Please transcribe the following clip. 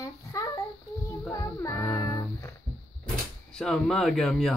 Schau die Mama. Schau mal,